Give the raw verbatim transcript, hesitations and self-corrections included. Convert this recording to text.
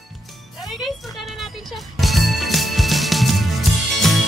Tara guys, punta na natin siya.